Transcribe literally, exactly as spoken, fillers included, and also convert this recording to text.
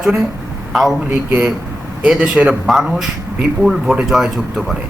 নির্বাচনে আওয়ামী লীগকে এদেশের মানুষ বিপুল ভোটে জয়যুক্ত করে।